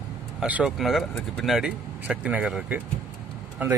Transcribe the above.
அசோக் நகர், அதுக்கு பின்னாடி சக்தி நகர் இருக்குது. அந்த